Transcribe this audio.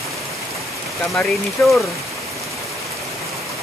Camarines Sur.